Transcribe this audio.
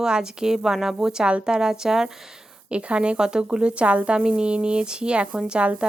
আজকে বানাবো চালতার আচার। এখানে কতগুলো চালতা আমি নিয়ে নিয়েছি। এখন চালতা।